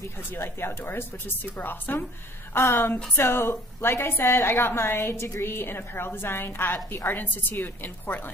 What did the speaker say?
Because you like the outdoors, which is super awesome. So like I said, I got my degree in apparel design at the Art Institute in Portland.